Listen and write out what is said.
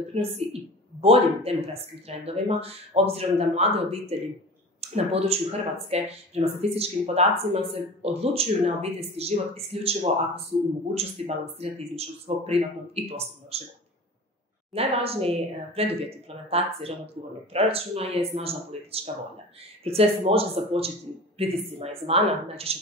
Doprinosi i boljim demografskim trendovima, obzirom da mlade obitelji na području Hrvatske, prema statističkim podacima, se odlučuju na obiteljski život isključivo ako su u mogućnosti balansirati između svog privatnog i poslovnog života. Najvažniji preduvjet implementacije rodno odgovornog proračuna je snažna politička volja. Proces može započeti pritiscima izvana, najčešće.